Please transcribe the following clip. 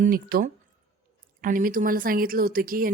निघतो. आणि मी तुम्हाला सांगितलं होतं की.